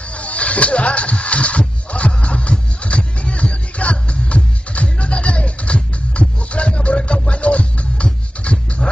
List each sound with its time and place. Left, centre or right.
0.1 s music: left